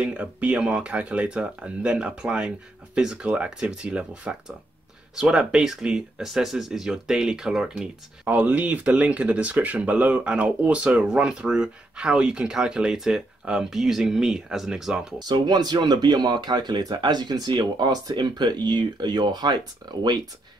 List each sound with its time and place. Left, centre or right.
0.0 s speech: centre
8.3 s speech: centre
15.1 s speech: right